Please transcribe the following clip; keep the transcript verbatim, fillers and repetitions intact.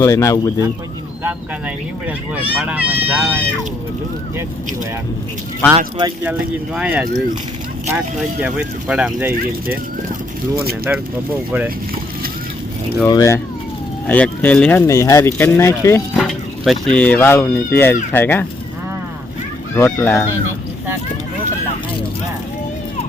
ને આવું બધું. પછીનું કામકાજ અહીં લીમડે જ હોય, પડામાં જવા એવું લૂ ફેંકતી હોય આખું. પાંચ વાગ્યા લગીન તો અહીંયા જ હોય. પાંચ વાગ્યા પછી પડામ જઈ ગઈ છે. લૂ ને તડકો બહુ પડે. જો હવે આ એક થેલી છે ને એ હારી કરી નાખી, પછી વાળુની તૈયારી થાય કા. હા. રોટલા. રોટલા ખાયો.